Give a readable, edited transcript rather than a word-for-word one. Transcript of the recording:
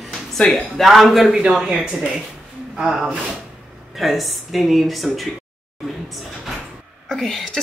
So yeah, I'm gonna be doing hair today because they need some treatments. Okay, just